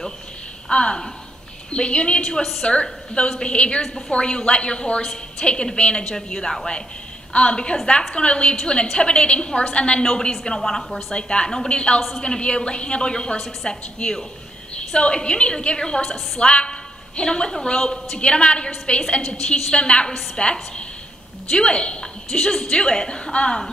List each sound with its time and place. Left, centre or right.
0.7 s a woman's voice: left
7.3 s a woman's voice: left
10.8 s a woman's voice: centre
11.1 s a woman's voice: left
19.2 s a woman's voice: centre
19.7 s a woman's voice: left